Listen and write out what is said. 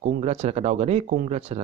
Congrats sa nakadaog ani, congrats sa.